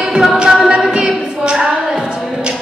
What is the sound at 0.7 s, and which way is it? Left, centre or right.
Music, right.